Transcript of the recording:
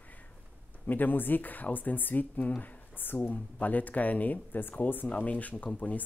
Mit der Musik aus den Suiten zum Ballett Gayane des großen armenischen Komponisten.